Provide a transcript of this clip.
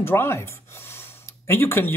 Drive. And you can